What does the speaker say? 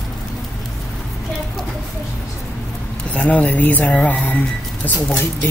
Because I know that these are, that's a white.